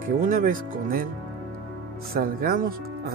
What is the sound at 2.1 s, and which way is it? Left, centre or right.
Speech, right.